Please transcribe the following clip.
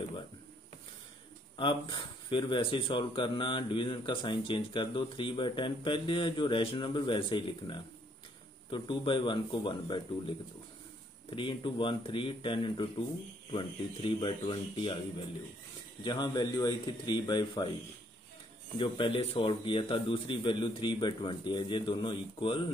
1। अब फिर वैसे ही सॉल्व करना, डिवीजन का साइन चेंज कर दो, 3/10 पहले जो रैशनल नंबर वैसे ही लिखना, तो 2/1 को 1/2 लिख दो, 3 into 1 3, 10 into 2 20, 3/20 आ गई वैल्यू। जहां वैल्यू आई थी 3/5 जो पहले सॉल्व किया था, दूसरी वैल्यू 3/20 है, ये दोनों इक्वल।